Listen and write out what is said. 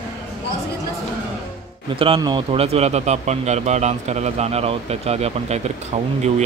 मित्रांनो, थोड्याच वेळात आता आपण गरबा डान्स करायला जाणार आहोत. त्याच्या आधी आपण काहीतरी खाऊन घेऊया.